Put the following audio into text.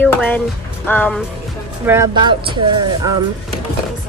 When we're about to.